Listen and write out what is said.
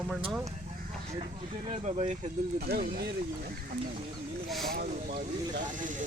బాబాయ్.